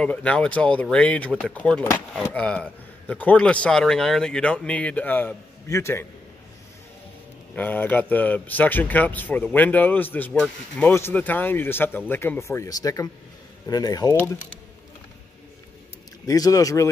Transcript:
But now it's all the rage with the cordless soldering iron that you don't need butane. I got the suction cups for the windows. This works most of the time. You just have to lick them before you stick them, and then they hold. These are those really